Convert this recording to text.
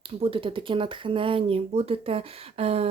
Будете такі натхнені, будете.